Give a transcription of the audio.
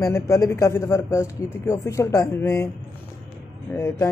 मैंने पहले भी काफ़ी दफ़ा रिक्वेस्ट की थी कि ऑफिशियल टाइम में।